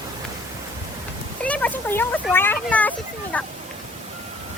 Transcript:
슬리퍼 신고 이런 곳 와야 했나 싶습니다.